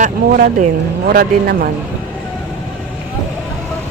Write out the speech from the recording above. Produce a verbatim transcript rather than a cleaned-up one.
Mura din. Mura din naman.